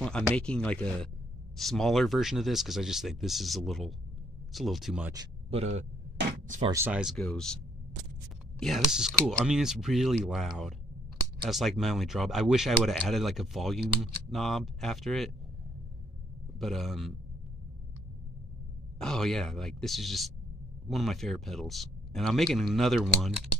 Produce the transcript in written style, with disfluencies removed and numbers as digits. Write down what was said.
I'm making like a smaller version of this because I just think this is a little too much. But as far as size goes, yeah, this is cool. I mean, it's really loud. That's like my only drawback. I wish I would have added like a volume knob after it. But oh yeah, like this is just one of my favorite pedals. And I'm making another one.